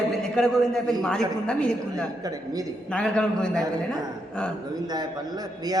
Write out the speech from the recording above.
ఎక్కడ గోవిందాయపల్లి? మా దిక్కుందా మీ దిక్కుందా? ఇక్కడ మీది. నాగర్కర్నూలు గోవిందాయపల్లినా? గోవిందాయపల్లిలో క్రియా.